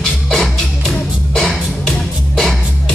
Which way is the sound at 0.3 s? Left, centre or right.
Centre.